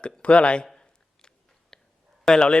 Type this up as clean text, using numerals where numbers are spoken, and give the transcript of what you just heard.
เพื่ออะไร ให้เราเล่น